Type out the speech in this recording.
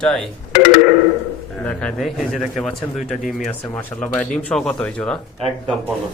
চাই দেখাই দেই, এই যে দেখতে পাচ্ছেন দুইটা ডিমই আছে মাশাআল্লাহ। ভাই ডিম সহ কত এই জোড়া? একদম 1500।